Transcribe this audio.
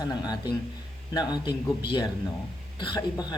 Ng ating gobyerno. Kakaiba.